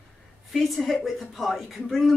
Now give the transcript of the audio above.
Feet are hip width apart. You can bring them